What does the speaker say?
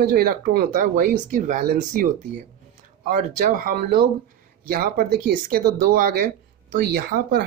में जो इलेक्ट्रॉन होता है वही उसकी वैलेंसी होती है। और जब हम लोग यहाँ पर देखिए इसके तो दो आ गए, तो यहाँ पर।